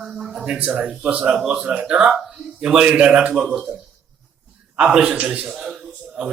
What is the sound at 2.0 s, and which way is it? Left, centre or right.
A man's voice, centre.